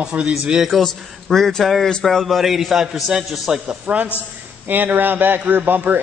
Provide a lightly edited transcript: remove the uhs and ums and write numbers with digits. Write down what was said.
For these vehicles. Rear tire is probably about 85%, just like the fronts. And around back rear bumper.